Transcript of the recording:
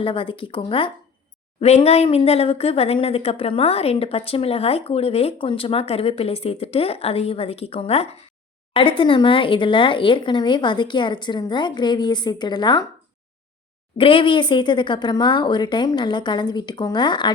நல்லா வதக்கிக்கோங்க. வெங்காயம் இந்த அளவுக்கு வதங்கினதுக்கப்புறமா 2 பச்சை மிளகாய் கூடவே கொஞ்சமாக கருவேப்பிலை சேர்த்துட்டு அதையும் வதக்கிக்கோங்க. அடுத்து நம்ம இதில் ஏற்கனவே வதக்கி அரைச்சிருந்த கிரேவியை சேர்த்துடலாம். கிரேவியை சேர்த்ததுக்கப்புறமா ஒரு டைம் நல்லா கலந்து விட்டுக்கோங்க.